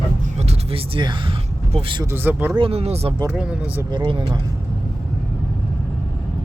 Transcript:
Бо тут везде повсюду заборонено, заборонено, заборонено.